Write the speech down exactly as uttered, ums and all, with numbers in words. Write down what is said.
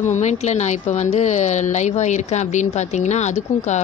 மொமெண்ட்டில் நான் இப்போ வந்து லைவாக இருக்கேன் அப்படின்னு பார்த்தீங்கன்னா அதுக்கும்.